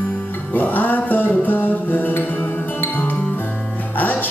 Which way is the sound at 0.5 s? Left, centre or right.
Left.